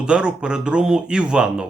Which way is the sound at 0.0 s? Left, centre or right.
Right.